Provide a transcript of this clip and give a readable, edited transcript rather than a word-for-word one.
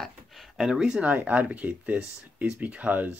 And the reason I advocate this is because